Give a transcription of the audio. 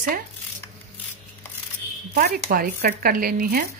बारीक बारीक कट कर लेनी है।